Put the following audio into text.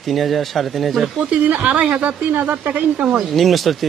3000, 3500। মানে প্রতিদিন 2500 3000 টাকা ইনকাম হয়। নিম্ন স্তর।